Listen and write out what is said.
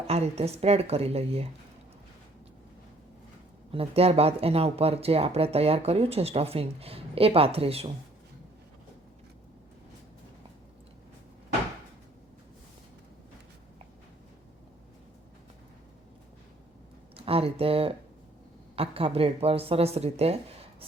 આ રીતે સ્પ્રેડ કરી લઈએ અને ત્યારબાદ એના ઉપર જે આપણે તૈયાર કર્યું છે સ્ટફિંગ એ પાથરીશું. આ રીતે આખા બ્રેડ પર સરસ રીતે.